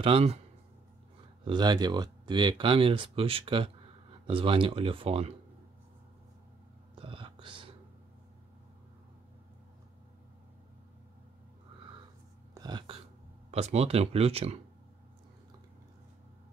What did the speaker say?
Экран. Сзади вот две камеры, вспышка, название Ulefone. Так. Так, посмотрим, включим.